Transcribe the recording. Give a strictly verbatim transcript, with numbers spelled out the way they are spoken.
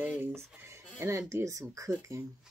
Days. And I did some cooking.